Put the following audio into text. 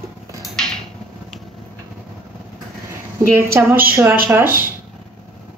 1.5 চামচ সোয়া সস।